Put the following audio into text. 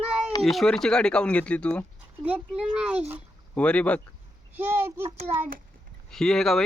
ईश्वरीची गाडी काऊन घेतली तू? घेतलं नाही. वरी बघ. हे तिची गाडी. ही आहे का बाई?